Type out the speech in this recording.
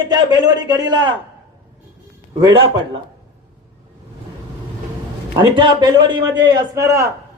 त्या बेलवडी गडीला वेढा पडला आणि त्या बेलवडीमध्ये असणारा.